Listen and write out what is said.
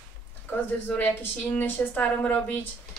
Kożdy wzōr jakisi inny sie starōm robić.